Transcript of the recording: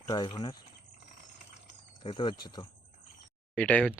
আইফোনের দেখতে পাচ্ছ তো? এটাই হচ্ছে।